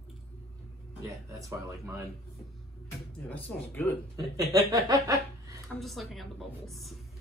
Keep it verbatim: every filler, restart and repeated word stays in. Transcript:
Yeah, that's why I like mine. Yeah, that smells good. I'm just looking at the bubbles.